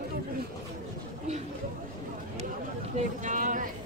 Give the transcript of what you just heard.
네, 그냥.